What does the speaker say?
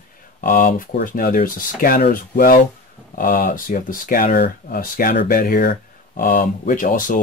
Of course, now there's a scanner as well. So you have the scanner bed here, which also